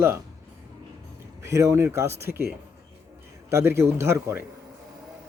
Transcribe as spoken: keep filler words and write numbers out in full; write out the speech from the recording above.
ফেরাউনের কাছ থেকে তাদেরকে উদ্ধার করে।